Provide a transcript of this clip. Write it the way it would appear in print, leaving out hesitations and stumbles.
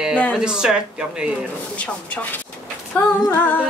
好似 shirt 咁嘅嘢咯。唔錯唔錯。好啦。